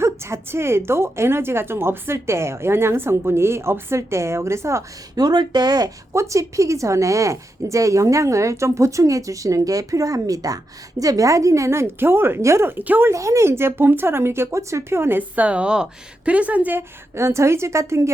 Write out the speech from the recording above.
흙 자체에도 에너지가 좀 없을 때예요. 영양 성분이 없을 때예요. 그래서 요럴 때 꽃이 피기 전에 이제 영양을 좀 보충해 주시는 게 필요합니다. 이제 메아리네는 겨울, 여름, 겨울 내내 이제 봄처럼 이렇게 꽃을 피워냈어요. 그래서 이제 저희 집 같은